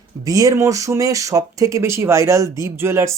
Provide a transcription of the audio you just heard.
বিয়ের মরশুমে সব থেকে বেশি ভাইরাল দীপ জুয়েলার্স।